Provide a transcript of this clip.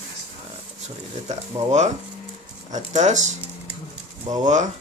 Sorry, letak bawah, atas, bawah.